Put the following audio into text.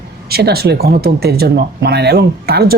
সেটা আসলে গণতন্ত্রের জন্য মানায় না। এবং তার জন্য।